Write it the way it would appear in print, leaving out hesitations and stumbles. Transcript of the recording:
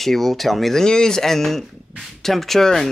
She will tell me the news and temperature and